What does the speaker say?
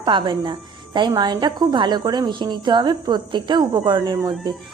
পাবেন না। তাই ময়ানটা খুব ভালো করে মিশিয়ে নিতে হবে প্রত্যেকটা উপকরণের মধ্যে।